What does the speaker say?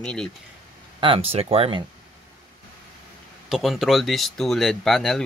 milliamps requirement. To control these two LED panel,